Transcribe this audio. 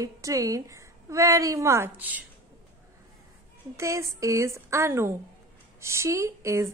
Train very much. This is Anu. She is